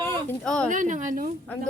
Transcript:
Oh, Wala nang ano.